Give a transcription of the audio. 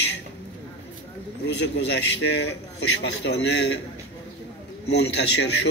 روز گذشته خوشبختانه منتشر شد.